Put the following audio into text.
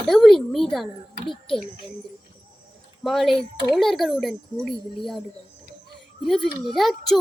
கடவுளின் மீதான நம்பிக்கை நிறைந்திருக்கும். மாலையில் தோழர்களுடன் கூடி விளையாடுவார்கள். இரவில் நிலாச்சோறு.